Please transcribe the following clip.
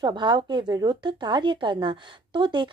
स्वभाव के विरुद्ध कार्य करना। तो देखा।